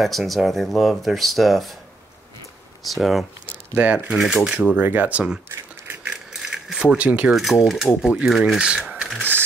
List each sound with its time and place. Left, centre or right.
0.0 s speech: centre
2.8 s speech: centre
3.7 s speech: right
4.2 s speech: centre
4.7 s speech: right
6.3 s a sound: centre
7.3 s speech: centre
8.1 s speech: centre